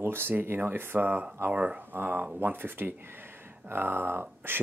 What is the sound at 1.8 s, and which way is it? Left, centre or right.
Speech, right.